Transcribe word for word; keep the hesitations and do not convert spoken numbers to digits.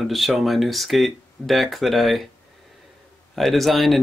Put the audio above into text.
To show my new skate deck that I I designed and